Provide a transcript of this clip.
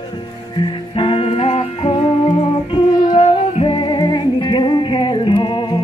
Salako pulo beni keu kelho.